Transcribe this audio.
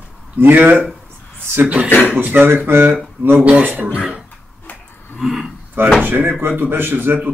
Ние се противопоставихме много остро на това решение, което беше взето.